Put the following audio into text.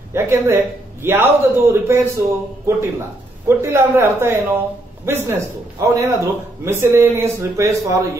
ಯಾಕೆಂದ್ರೆ ಯಾವ್ದದು ರಿಪೇರ್ಸ್ ಕೊಟ್ಟಿಲ್ಲ. ಕೊಟ್ಟಿಲ್ಲ ಅಂದ್ರೆ ಅರ್ಥ ಏನು? ಬಿಸ್ನೆಸ್. ಅವನೇನಾದ್ರು miscellaneous repairs for.